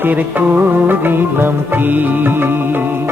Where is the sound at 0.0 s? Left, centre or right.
Right.